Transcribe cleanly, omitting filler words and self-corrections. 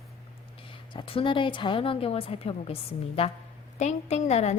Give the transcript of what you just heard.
자, 두 나라의 자연환경을 살펴보겠습니다. 땡땡 나라는.